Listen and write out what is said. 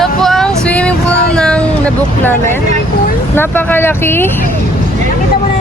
Ito po ang swimming pool ng nabook namin. Napakalaki.